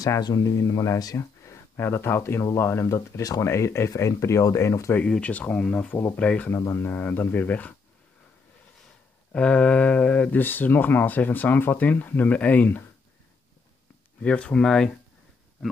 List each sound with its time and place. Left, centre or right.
0.2 s speech: left
1.1 s speech: left
3.4 s speech: left
5.0 s speech: centre
6.5 s speech: left
9.3 s speech: centre
14.2 s speech: centre